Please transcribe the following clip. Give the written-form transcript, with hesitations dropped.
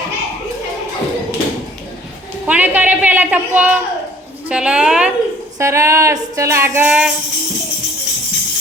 કોણે કર્યો પહેલા થપ્પો? ચલો, સરસ. ચલો આગળ.